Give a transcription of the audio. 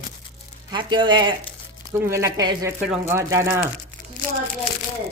학교에 국민학교에서 그런 거 하잖아.